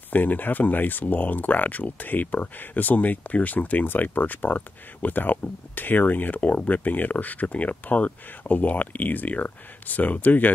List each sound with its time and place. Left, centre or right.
0.1 s speech: left